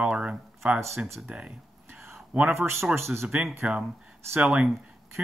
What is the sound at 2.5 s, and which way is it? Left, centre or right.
Speech, right.